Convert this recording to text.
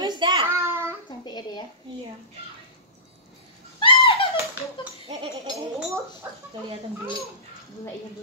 Who's that? Cantik ya dia. Iya. Kelihatan bule. Bule iya bule.